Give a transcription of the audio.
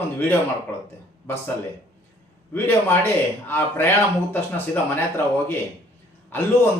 ಒಂದು ವಿಡಿಯೋ ಮಾಡ್ಕೊಳ್ಳುತ್ತೆ ಬಸ್ಸಲ್ಲಿ. ವಿಡಿಯೋ ಮಾಡಿ ಆ ಪ್ರಯಾಣ ಮುಗಿದ ತಕ್ಷಣ ಸೀದಾ ಮನೆ ಹತ್ರ ಹೋಗಿ ಅಲ್ಲೂ ಒಂದು.